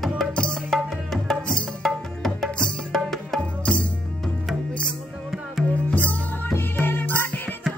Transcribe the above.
সুনীলের।